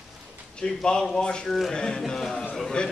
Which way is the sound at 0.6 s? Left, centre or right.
Centre.